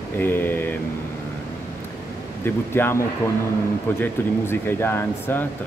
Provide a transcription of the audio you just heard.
E debuttiamo con un progetto di musica e danza.